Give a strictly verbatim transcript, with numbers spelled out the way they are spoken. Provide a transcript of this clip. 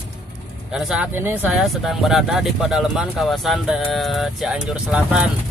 Dan saat ini saya sedang berada di pedalaman kawasan Cianjur Selatan.